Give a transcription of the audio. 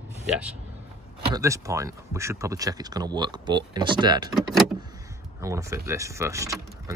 Yes. At this point, we should probably check it's going to work, but instead, I'm going to fit this first. And